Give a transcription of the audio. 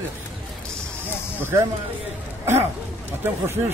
וכן, אתם חושבים.